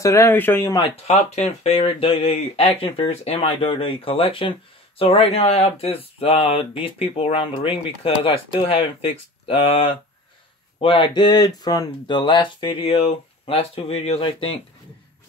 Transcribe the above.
Today I'm showing you my top 10 favorite WWE action figures in my WWE collection. So right now I have this these people around the ring because I still haven't fixed what I did from the last video, last two videos I think.